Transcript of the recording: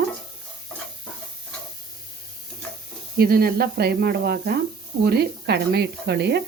ಇದನ್ನೆಲ್ಲ ಫ್ರೈ ಮಾಡುವಾಗ ಉರಿ ಕಡಿಮೆ ಇಟ್ಕೊಳ್ಳಿ.